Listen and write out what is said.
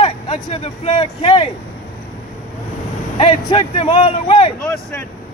Until the flood came and took them all away. The Lord said,